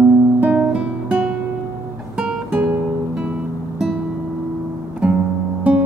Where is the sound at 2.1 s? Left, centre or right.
Centre.